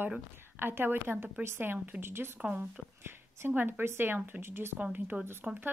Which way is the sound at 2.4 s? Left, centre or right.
Centre.